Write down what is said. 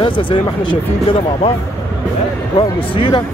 زي ما إحنا شايفين كده مع بعض، أجواء مثيرة.